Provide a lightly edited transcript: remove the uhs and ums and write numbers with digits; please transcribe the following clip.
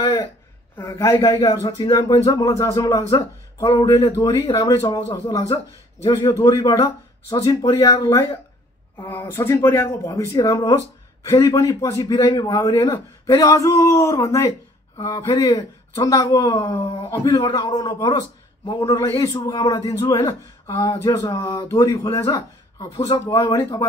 गायक गायिकाहरूसँग चिनजान पनि छ। मलाई जहाँसम्म लाग्छ कलौडेले दोहोरी राम्रै चलाउँछ जस्तो लाग्छ। जे होस् यो दोहोरीबाट सचिन परियारको भविष्य राम्रो होस्। फेरि पनि पछि बिरामी भयो भने होइन, फेरि हजुर भन्दै फेरि चन्दाको अपिल गर्न आउनु नपरोस्। म उनीहरूलाई यही शुभकामना दिन्छु होइन। जे होस् दोहोरी खोलेछ, फुर्सद भयो भने तपाईँ।